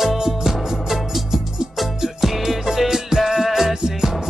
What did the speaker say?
To Selassie.